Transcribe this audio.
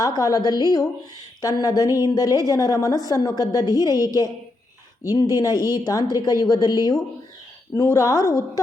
ಆ ಕಾಲದಲ್ಲಿಯೂ ತನ್ನ ದನಿಯಿಂದಲೇ ಜನರ ಮನಸ್ಸನ್ನು ಕದ್ದ ಧೀರೆ ಈಕೆ. ಇಂದಿನ ಈ ತಾಂತ್ರಿಕ ಯುಗದಲ್ಲಿಯೂ ನೂರಾರು ಉತ್ತಮ.